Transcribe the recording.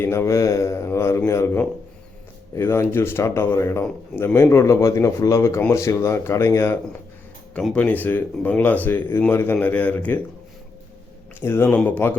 பார்த்தீங்கன்னாவே நல்லா அருமையாக இருக்கும். இதுதான் அஞ்சூர் ஸ்டார்ட் ஆகிற இடம். இந்த மெயின் ரோட்டில் பார்த்தீங்கன்னா ஃபுல்லாகவே கமர்ஷியல் தான். கடைங்க, கம்பெனிஸு, பங்களாஸு இது மாதிரி தான் நிறையா இருக்குது. இதுதான் நம்ம பார்க்க.